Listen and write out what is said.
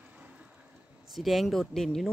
สีแดงโดดเด่นอยู่